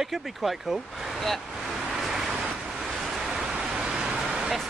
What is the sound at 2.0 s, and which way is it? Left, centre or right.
Vehicle, centre.